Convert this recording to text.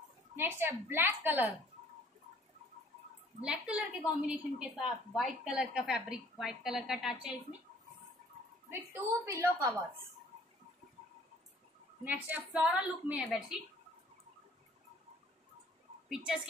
Next है black colour, black colour के combination के साथ व्हाइट कलर का fabric, white colour का टच है इसमें, with 2 pillow covers. Next है फ्लोरल लुक में है बेडशीट। पिक्चर्स।